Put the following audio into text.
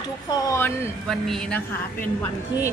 ทุกคนวันนี้นะคะเป็นวันที่